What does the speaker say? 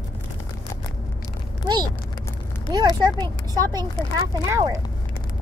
Wait, we were shopping for half an hour.